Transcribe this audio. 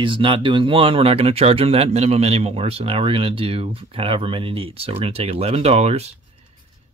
He's not doing one, we're not going to charge him that minimum anymore. So now we're going to do kind of however many he needs. So we're going to take $11.